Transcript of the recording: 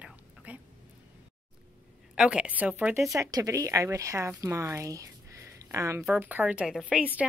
Okay? Okay, so for this activity, I would have my verb cards either face down.